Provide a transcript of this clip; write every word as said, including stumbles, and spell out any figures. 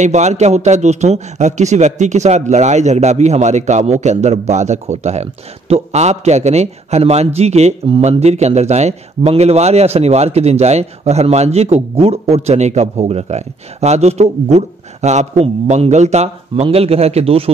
कई बार क्या होता है दोस्तों, किसी व्यक्ति के साथ लड़ाई झगड़ा भी हमारे कामों के अंदर बाधक होता है। तो आप क्या करें, हनुमान जी के मंदिर के अंदर जाएं, मंगलवार या शनिवार के दिन जाएं और हनुमान जी को गुड़ और चने का भोग लगाएं। दोस्तों गुड़ आपको मंगलता, मंगल ग्रह के दोष।